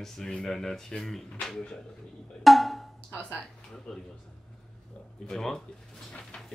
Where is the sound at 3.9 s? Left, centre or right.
Centre.